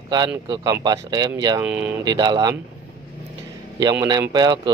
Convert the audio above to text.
Ke kampas rem yang di dalam yang menempel ke